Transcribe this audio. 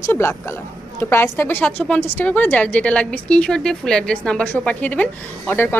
হচ্ছে black colour. তো price থাকবে 750 টাকা করে। যার যেটা লাগবে স্ক্রিনশট দিয়ে full address number সহ পাঠিয়ে দেবেন। অর্ডার।